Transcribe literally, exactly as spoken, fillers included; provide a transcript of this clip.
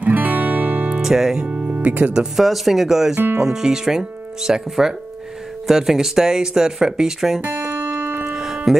Okay, because the first finger goes on the G string, second fret. Third finger stays, third fret B string.